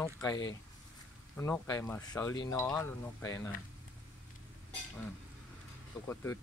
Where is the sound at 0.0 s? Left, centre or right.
Centre.